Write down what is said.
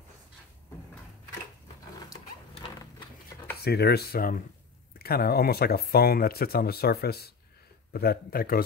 See, there's some kind of almost like a foam that sits on the surface, but that goes